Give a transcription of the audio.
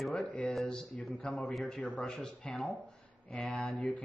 Do it is you can come over here to your brushes panel and you